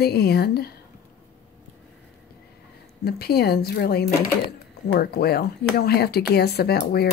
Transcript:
The end. The pins really make it work well. You don't have to guess about where.